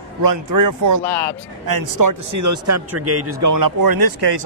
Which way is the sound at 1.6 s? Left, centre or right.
Right.